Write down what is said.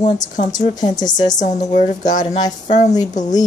To come to repentance, that's on the word of God, and I firmly believe.